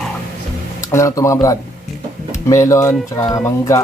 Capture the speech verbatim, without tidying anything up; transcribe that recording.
Ano na ito mga brad? Melon, tsaka mangga.